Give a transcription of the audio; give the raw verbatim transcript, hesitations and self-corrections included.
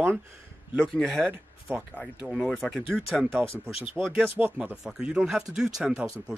Looking ahead, fuck, I don't know if I can do ten thousand push-ups. Well, guess what, motherfucker? You don't have to do ten thousand push-ups.